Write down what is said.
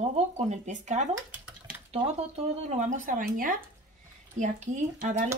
Con el pescado, todo lo vamos a bañar. Y aquí a darle.